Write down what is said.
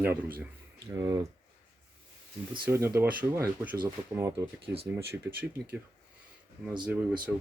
Дня, друзі. Сьогодні до вашої уваги хочу запропонувати отакі знімачі підшипників. У нас з'явилися.